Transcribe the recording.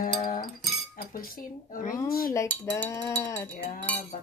Appelsin, orange. Oh, like that. Yeah, but